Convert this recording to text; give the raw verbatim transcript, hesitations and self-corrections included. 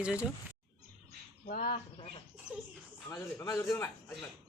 જોજો. વાહ.